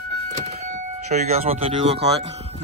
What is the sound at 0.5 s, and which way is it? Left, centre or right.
Speech, right.